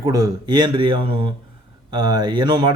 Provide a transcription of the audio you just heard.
ಕೊಡೋದು. ಏನ್ರಿ ಅವನು ಏನೋ.